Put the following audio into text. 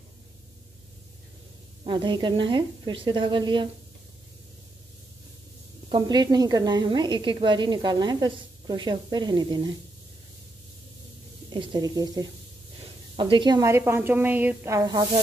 आधा ही करना है। फिर से धागा लिया, कंप्लीट नहीं करना है हमें, एक एक बार ही निकालना है, बस क्रोशिया हुक पे रहने देना है इस तरीके से। अब देखिए हमारे पांचों में ये हाफ।